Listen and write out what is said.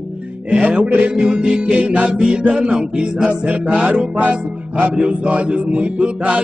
É o prêmio de quem na vida não quis acertar o passo, abre os olhos muito tarde.